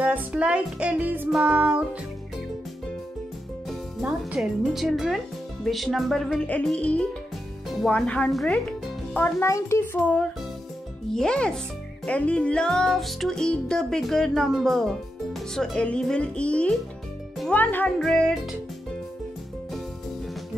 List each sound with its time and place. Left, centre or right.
0.0 s music: centre
4.0 s speech: centre
6.4 s music: centre
9.4 s a child's voice: left
9.9 s speech: left
11.1 s music: centre
17.5 s speech: left
17.9 s music: centre